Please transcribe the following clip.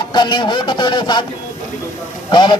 ఒక్క నీ ఓటుతోనే సాధ్యమవుతుంది. కాబట్టి.